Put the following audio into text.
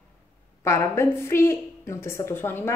Paraben free, non testato su animali.